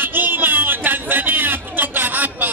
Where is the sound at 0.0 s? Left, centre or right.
Right.